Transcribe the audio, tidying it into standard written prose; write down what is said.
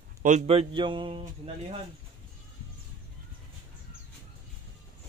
Old bird yung hinalihan.